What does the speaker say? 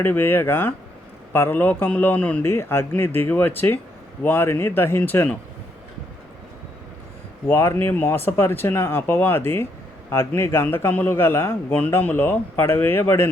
వేయగా పరలోకములో నుండి అగ్ని దిగివచ్చి వారిని దహించెను. వారిని మోసపరిచిన అపవాది అగ్ని గంధకములు గల గుండములో పడవేయబడెను.